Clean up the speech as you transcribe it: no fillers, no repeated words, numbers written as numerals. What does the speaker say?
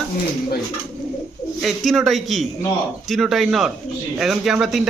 ভাই। এই তিনোটাই কি? নর। তিনোটাই নর। এখন কি আমরা তিনটা